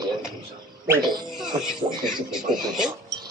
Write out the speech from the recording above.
问题上，那个就是稳定自己。